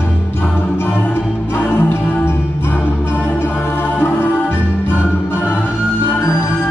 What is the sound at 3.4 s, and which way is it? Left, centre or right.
Music, left.